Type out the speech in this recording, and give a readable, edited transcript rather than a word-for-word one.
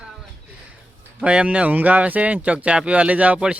ભાઈ, એમને ઊંઘ આવે છે, ચોક ચા પીવા લઈ જવા પડશે.